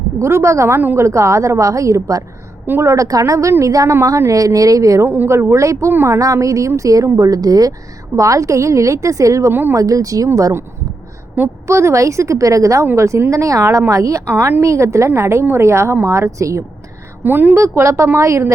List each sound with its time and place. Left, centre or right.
0.2 s a woman's voice: right
5.0 s a woman's voice: right
5.3 s a woman's voice: right
7.2 s speech: right
8.1 s a woman's voice: right
9.5 s a woman's voice: right
9.7 s speech: right
11.6 s a woman's voice: right
13.0 s a woman's voice: right
14.3 s a woman's voice: right
14.6 s a woman's voice: right
17.2 s a woman's voice: right
17.6 s a woman's voice: right